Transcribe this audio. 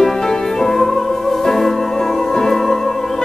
(no speech)